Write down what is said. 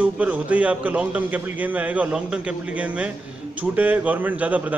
ऊपर होते ही आपका long term capital gain में आएगा और long term capital gain में छूटे गवर्नमेंट ज़्यादा प्रदान।